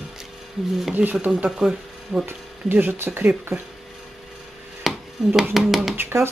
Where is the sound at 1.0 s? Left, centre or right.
Centre.